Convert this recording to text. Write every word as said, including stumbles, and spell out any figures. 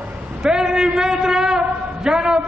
Παίρνει μέτρα για να